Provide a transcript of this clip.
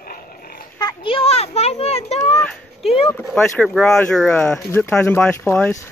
Do you want Vice Grip Garage? Do you? Vice Grip Garage or Zip Ties and Bias Plies.